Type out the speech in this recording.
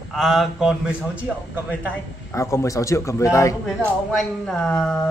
À, còn 16 triệu cầm về tay. À, còn 16 triệu cầm về tay. Lúc đấy là ông anh là.